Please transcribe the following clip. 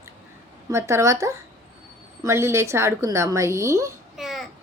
మరి తర్వాత మళ్ళీ లేచి ఆడుకుందా అమ్మాయి?